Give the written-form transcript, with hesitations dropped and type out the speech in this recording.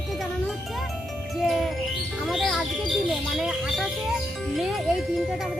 জানানো হচ্ছে যে আমাদের আজকের দিনে মানে 28শে মে এই দিনটাতে আমাদের।